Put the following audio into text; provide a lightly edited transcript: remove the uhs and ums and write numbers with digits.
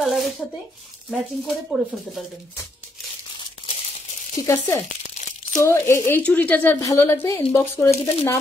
কালারের সাথে ম্যাচিং করে পরে ফেলতে পারবেন, ঠিক আছে? তো এই চুড়িটা যার ভালো লাগবে ইনবক্স করে দিবেন, নাম।